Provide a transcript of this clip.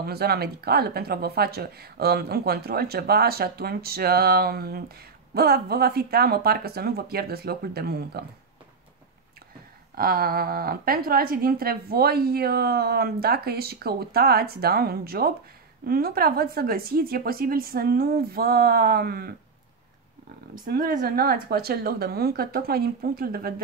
În zona medicală pentru a vă face un control, ceva, și atunci vă va fi teamă parcă să nu vă pierdeți locul de muncă. Pentru alții dintre voi, dacă e și căutați, da, un job, nu prea văd să găsiți, e posibil să nu rezonați cu acel loc de muncă, tocmai din punctul de vedere.